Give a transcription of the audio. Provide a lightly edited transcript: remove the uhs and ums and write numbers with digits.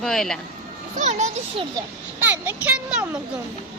Böyle. Sonra düşürdü. Ben de kendim almak zorunda.